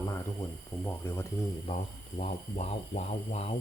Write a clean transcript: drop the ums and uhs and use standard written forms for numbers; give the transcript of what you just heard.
มากทุกคน ผมบอกเลยว่าที่นี่ว้าวว้าวว้าวว้าวว้าว